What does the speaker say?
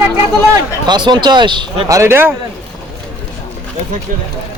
550। আর এটা?